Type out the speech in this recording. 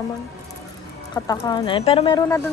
Naman. Katakana. Eh, pero meron na dun.